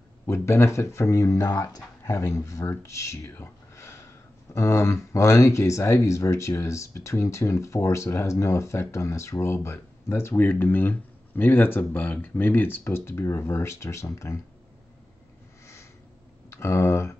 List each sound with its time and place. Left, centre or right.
0.3 s speech: left
3.3 s a sound: left
4.6 s speech: left
10.4 s speech: left
15.6 s a sound: left
16.4 s speech: left